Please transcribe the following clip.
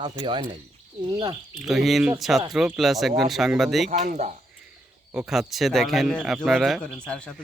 তুহিন ছাত্র প্লাস একজন সাংবাদিক, ও খাচ্ছে, দেখেন আপনারা।